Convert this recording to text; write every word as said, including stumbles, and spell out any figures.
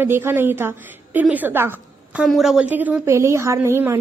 देखा नहीं था। फिर मिस्टर ताकामुरा बोलते कि तुम्हें पहले ही हार नहीं माननी।